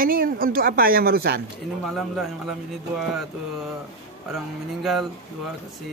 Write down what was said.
Ini untuk apa yang barusan? Ini malam lah, malam ini doa tuh orang meninggal, doa kasih.